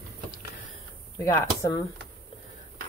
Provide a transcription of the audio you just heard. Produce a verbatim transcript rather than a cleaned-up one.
We got some